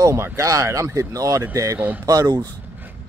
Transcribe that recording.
Oh my God, I'm hitting all the daggone puddles.